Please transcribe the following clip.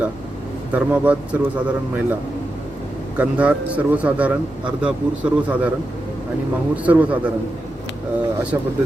धर्माबाद सर्वसाधारण महिला, कंधार सर्वसाधारण, अर्धापूर सर्वसाधारण आणि माहूर सर्वसाधारण अशा पद्धती.